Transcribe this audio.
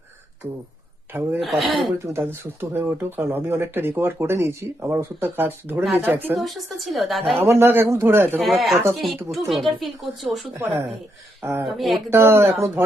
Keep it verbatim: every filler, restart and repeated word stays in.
তো ঠাকুরের কাছে প্রার্থনা করি তুমি তাদের সুস্থ হয়ে ওঠো, কারণ আমি অনেকটা রিকভার করে নিয়েছি, আমার ওষুধটা কাজ ধরে নিয়েছে দাদাও কিন্তু অ্যাকশন। অসুস্থ ছিল দাদা। হ্যাঁ, আমার নাক এখন ধরে আছে, তোমরা কথা হ্যাঁ, আজকে একটু শুনতে বুঝতে পারবে। বেটার ফিল করছে ওষুধ হ্যাঁ, পড়াতে। আর আমি একদম না। ওটা এখনো।